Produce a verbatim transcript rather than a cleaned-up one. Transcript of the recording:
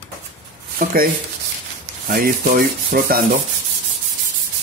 Ok, ahí estoy frotando.